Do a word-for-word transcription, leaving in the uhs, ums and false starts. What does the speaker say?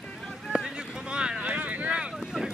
Continue, come on, Isaac.